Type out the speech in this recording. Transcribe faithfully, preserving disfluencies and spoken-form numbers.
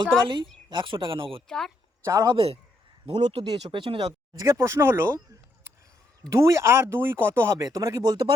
বলতে পারলি একশো টাকা নগদ। চার। চার হবে? ভুল উত্তর দিয়েছো, পেছনে যাও। আজকের প্রশ্ন হলো দুই আর দুই কত হবে, তোমরা কি বলতে পারো?